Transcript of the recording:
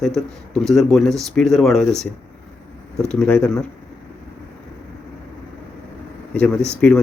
आहे, तर तुमचं जर बोलण्याचं स्पीड जर वाढवायचं असेल तर तुम्ही काय करणार, याच्यामध्ये स्पीडमध्ये.